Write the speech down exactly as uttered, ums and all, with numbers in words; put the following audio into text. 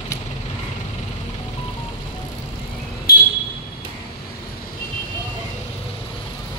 (no speech)